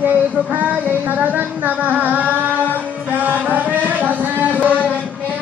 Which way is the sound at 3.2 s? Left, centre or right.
Right.